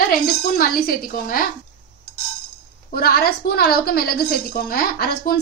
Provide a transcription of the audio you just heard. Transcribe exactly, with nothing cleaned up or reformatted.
ரெண்டு ஸ்பூன் மல்லி சேர்த்திக்கோங்க. ஒரு அரை ஸ்பூன் அளவுக்கு மிளகு சேர்த்திக்கோங்க. அரை ஸ்பூன்.